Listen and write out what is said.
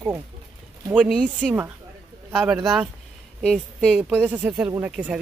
Buenísima, la verdad. Puedes hacerse alguna quesadilla.